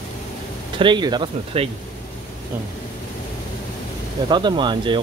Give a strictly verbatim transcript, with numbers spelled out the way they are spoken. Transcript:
트레기를 달았습니다. 트레기. 응. 닫으면 이제.